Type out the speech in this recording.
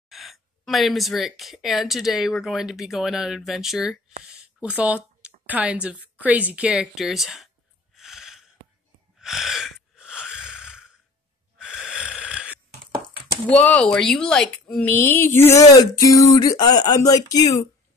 My name is Rick, and today we're going to be going on an adventure with all kinds of crazy characters. Whoa, are you like me? Yeah, dude, I'm like you.